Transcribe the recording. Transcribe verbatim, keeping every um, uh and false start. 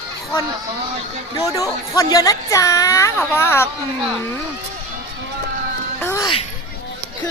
คน ดูดูคนเยอะนะจ๊ะขอบอกอืม เอ้ย